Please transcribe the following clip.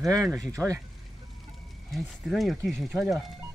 Caverna, gente, olha. É estranho aqui, gente, olha.